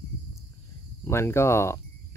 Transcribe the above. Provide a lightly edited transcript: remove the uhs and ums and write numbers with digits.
มันก็